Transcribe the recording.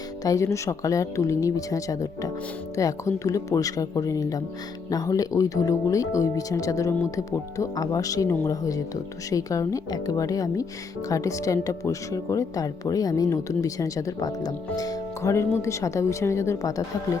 তাই জন্য সকালে আর তুলিনি বিছানা চাদরটা। তো এখন তুলে পরিষ্কার করে নিলাম, না হলে ওই ধুলোগুলোই ওই বিছানা চাদরের মধ্যে পড়তো, আবার সেই নোংরা হয়ে যেত। তো সেই কারণে একেবারে আমি খাটের স্ট্যান্ডটা পরিষ্কার করে তারপরেই আমি নতুন বিছানা চাদর পাতলাম। ঘরের মধ্যে সাদা বিছানা চাদর পাতা থাকলে।